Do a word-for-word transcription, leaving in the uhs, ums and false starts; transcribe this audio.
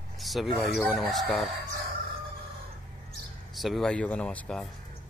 सभी भाइयों को नमस्कार, सभी भाइयों को नमस्कार।